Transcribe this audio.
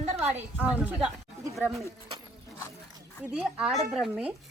అందరు వాడేయచ్చు మంచిగా. ఇది బ్రహ్మి, ఇది ఆడ బ్రహ్మి.